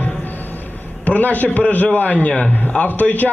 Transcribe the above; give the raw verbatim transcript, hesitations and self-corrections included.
про наші переживання. А в той час.